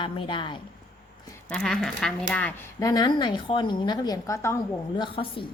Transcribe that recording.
ไม่ได้ นะคะ หาค่าไม่ได้ ดังนั้นในข้อนี้นักเรียนก็ต้องวงเลือกข้อ